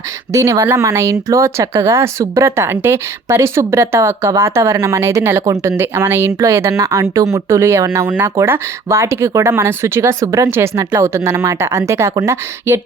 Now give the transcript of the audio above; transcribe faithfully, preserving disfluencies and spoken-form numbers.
దీనివల్ల మన ఇంట్లో చక్కగా శుభ్రత అంటే పరిశుభ్రత ఒక వాతావరణం అనేది నెలకొంటుంది. మన ఇంట్లో ఏదన్నా అంటు ముట్టులు ఏమన్నా ఉన్నా కూడా వాటికి కూడా మనం శుచిగా శుభ్రం చేసినట్లు అవుతుందన్నమాట. అంతేకాకుండా.